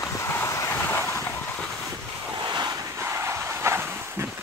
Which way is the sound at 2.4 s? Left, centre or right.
Right.